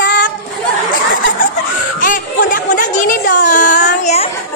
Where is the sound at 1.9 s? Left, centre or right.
Left.